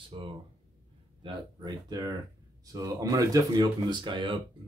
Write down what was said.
So that right there. So I'm gonna definitely open this guy up.